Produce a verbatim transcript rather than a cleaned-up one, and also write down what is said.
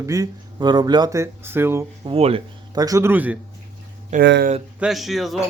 Собі виробляти силу волі. Так що, друзі, е, те, що я з вами.